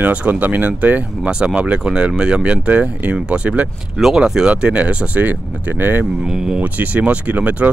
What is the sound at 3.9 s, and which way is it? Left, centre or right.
Speech, centre.